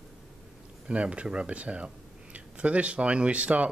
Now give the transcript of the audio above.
Been able to rub it out. For this line we start